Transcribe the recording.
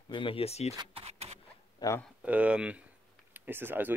Wie man hier sieht, ja, ist es also